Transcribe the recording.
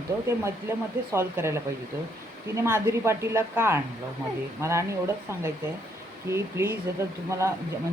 होतं, ते मधल्या मध्ये सॉल्व करायला पाहिजे होतं. तिने माधुरी पाटीलला का आणलं मध्ये? मला आणि एवढंच सांगायचं आहे की प्लीज आता तुम्हाला.